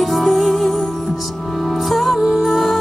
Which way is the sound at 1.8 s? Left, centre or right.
Centre.